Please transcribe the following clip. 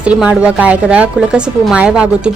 ಮಾಡುವ ಕಾಯಕದ ಕುಲಕಸುಬು ಮಾಯವಾಗುತ್ತಿದ್ದು.